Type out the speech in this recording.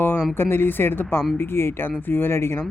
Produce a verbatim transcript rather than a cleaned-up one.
നമുക്ക് എന്തായാലും ഈ സൈഡത്ത് പമ്പിക്ക് കയറ്റാം, ഫ്യൂവൽ അടിക്കണം.